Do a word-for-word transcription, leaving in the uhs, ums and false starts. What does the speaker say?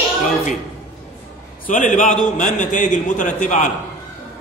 توفير. السؤال اللي بعده، ما النتائج المترتبة على؟